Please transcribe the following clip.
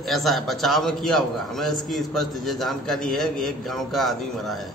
ऐसा है, बचाव में किया होगा, हमें इसकी स्पष्ट ये जानकारी है कि एक गांव का आदमी मरा है।